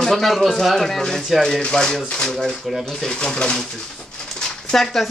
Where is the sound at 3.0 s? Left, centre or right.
Centre.